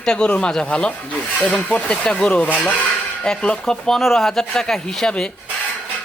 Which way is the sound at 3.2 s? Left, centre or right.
Centre.